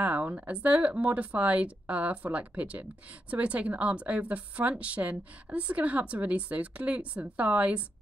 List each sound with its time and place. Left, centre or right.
0.0 s a woman's voice: centre